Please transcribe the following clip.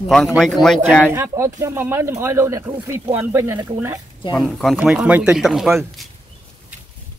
គាត់ក្មេងៗចាយ អាប់ឲ្យខ្ញុំ10000ខ្ញុំឲ្យលោកអ្នកគ្រូ2000វិញណាអ្នកគ្រូណា គាត់ក្មេងៗទិញទឹកអំពៅ។